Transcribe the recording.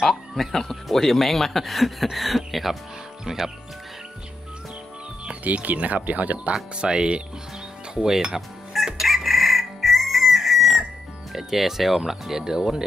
ออกนะครับ โอ้ย เดี๋ยวแมงมา นี่ครับ นี่ครับ วิธีกิ๋นนะครับ เดี๋ยวเฮาจะตักใส่ถ้วยนะครับ แกแจ้แซวละ เดี๋ยวโดน เดี๋